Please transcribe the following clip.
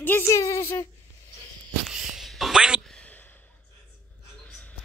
Yes. When.